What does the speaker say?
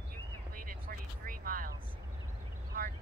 You've completed 43 miles. Hard.